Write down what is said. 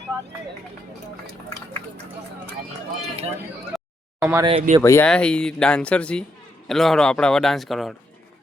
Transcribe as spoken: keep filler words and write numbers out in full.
અમારે બે ભાઈ આવ્યા છે, એ ડાન્સર છે. એટલે હડો, આપણે હવે ડાન્સ કરો હડો.